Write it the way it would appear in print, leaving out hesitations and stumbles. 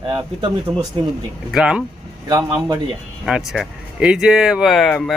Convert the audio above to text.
পিতা মৃত মুসলিম উদ্দিন। গ্রাম? গ্রাম আমবাড়িয়া। আচ্ছা, এই যে।